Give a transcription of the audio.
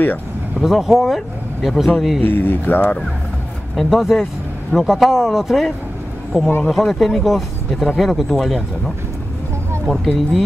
El profesor Jover y el profesor Didi. Didi, claro. Entonces, los catalogan los tres como los mejores técnicos extranjeros que tuvo Alianza, ¿no? Porque Didi